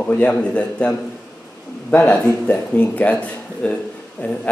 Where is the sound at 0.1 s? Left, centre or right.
Centre.